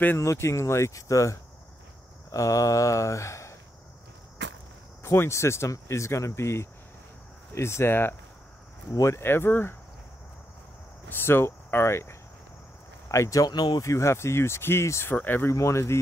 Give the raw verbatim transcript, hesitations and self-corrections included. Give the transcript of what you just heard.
Been looking like the uh, point system is gonna be is that whatever. So, all right, I don't know if you have to use keys for every one of these.